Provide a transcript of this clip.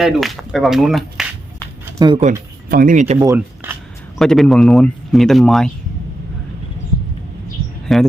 ได้ดูไปฝั่งนู้นนะ ทุกคนฝั่งที่มีจะโบน ก็จะเป็นฝั่งนู้นมีต้นไม้ เห็นไหม